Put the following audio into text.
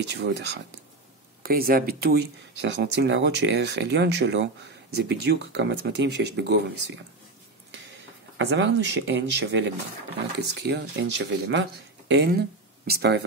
H ועוד 1. אוקיי, זה הביטוי שאנחנו רוצים להראות שערך עליון שלו זה בדיוק כמה צמתים שיש בגובה מסוים. אז אמרנו ש-n שווה למה? אני רק אזכיר, n שווה למה? N מספר.